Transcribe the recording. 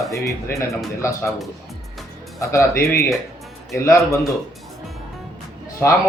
ದೇವಿ ಇದ್ದರೆ ನಮ್ಮದೆಲ್ಲ ಸಾಗೋದು. ಆ ಥರ ದೇವಿಗೆ ಎಲ್ಲರೂ ಬಂದು ಸ್ವಾಮ.